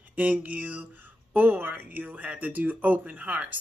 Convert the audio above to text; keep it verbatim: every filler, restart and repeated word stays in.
in you, or you'll have to do open heart.